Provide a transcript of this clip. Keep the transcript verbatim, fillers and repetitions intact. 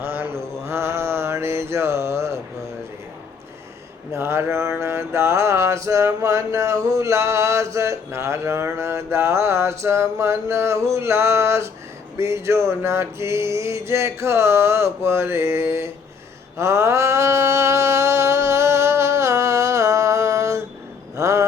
લોહાણે જપરે. નારણ દાસ મન હુલાસ, નારણ દાસ મન હુલાસ, બીજો નાખી જે ખપરે. હા. હા.